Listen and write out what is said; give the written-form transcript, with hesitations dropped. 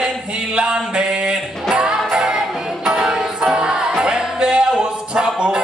He landed. When there was trouble.